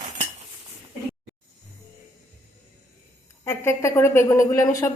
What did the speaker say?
একটা একটা করে বেগুনিগুলো আমি সব।